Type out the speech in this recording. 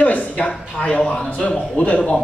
因為時間太有限啦，所以我好多嘢都講唔。